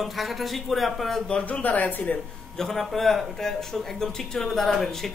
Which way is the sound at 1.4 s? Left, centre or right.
Left.